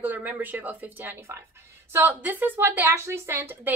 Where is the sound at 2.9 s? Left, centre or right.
Right.